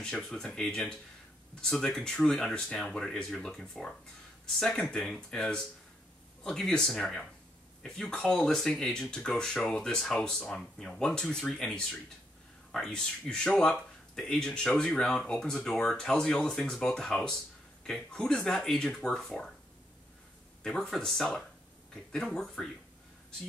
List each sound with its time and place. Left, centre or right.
0.0 s speech: centre
20.6 s speech: centre